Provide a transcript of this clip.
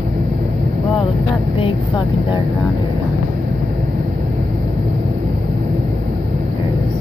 Wow, look at that big fucking dark ground area. There it is.